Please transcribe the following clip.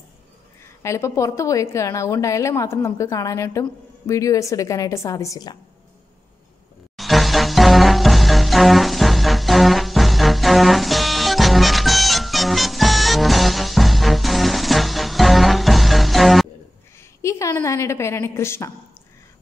അയാളിപ്പോൾ പുറത്ത് പോയേക്കുകയാണ്. അതുകൊണ്ട് അയാളെ മാത്രം നമുക്ക് കാണാനായിട്ടും വീഡിയോസ് എടുക്കാനായിട്ട് സാധിച്ചില്ല. ഈ കാണുന്ന ആനയുടെ പേരാണ് കൃഷ്ണ.